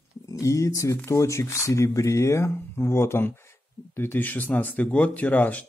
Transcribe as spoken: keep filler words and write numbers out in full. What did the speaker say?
И цветочек в серебре. Вот он, две тысячи шестнадцатый год, тираж.